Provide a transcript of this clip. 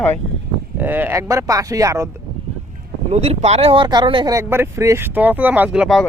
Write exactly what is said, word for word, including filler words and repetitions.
হয় একবারে পাশেই আড়ত, নদীর পাড়ে হওয়ার কারণে এখানে একবারে ফ্রেশ তরতাজা মাছগুলো পাওয়া যায়।